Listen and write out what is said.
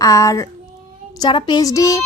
আর যারা পিএইচডি